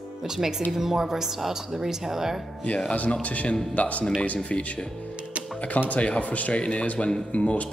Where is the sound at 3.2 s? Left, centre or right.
Left.